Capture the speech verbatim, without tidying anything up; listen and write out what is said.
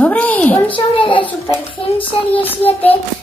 Un sobre de Super Things Serie siete.